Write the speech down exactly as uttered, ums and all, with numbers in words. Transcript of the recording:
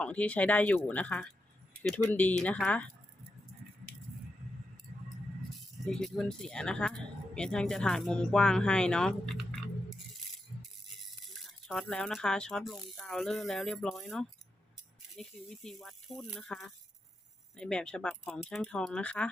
ของที่ใช้ได้อยู่นะคะ คือทุ่นดีนะคะ นี่คือทุ่นเสียนะคะเมียช่างจะถ่ายมุมกว้างให้เนาะ ช็อตแล้วนะคะช็อตลงกาวเลอร์แล้วเรียบร้อยเนาะ อันนี้คือวิธีวัดทุ่นนะคะ ในแบบฉบับของช่างทองนะคะ